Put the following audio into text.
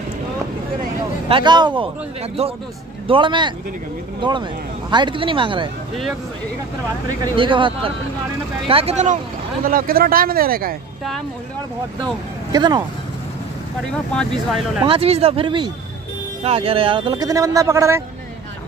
क्या होगो दौड़ में हाइट कितनी मांग रहे? 71 72 करीब। 172। क्या कितनो मतलब कितना टाइम दे रहे? का टाइम बहुत दो। कितनो? करीब 5-20 वाले। 5-20 दो फिर भी क्या कह रहे यार, मतलब कितने बंदा पकड़ रहे?